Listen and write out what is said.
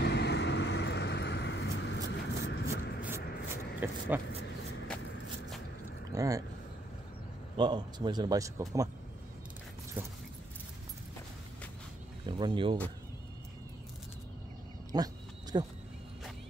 Okay, come on. All right. Uh-oh, somebody's on a bicycle. Come on. Let's go. I'm gonna run you over. Come on, let's go.